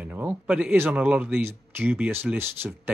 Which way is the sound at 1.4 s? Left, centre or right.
Right.